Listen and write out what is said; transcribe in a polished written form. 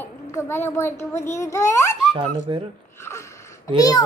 షాను పేరు.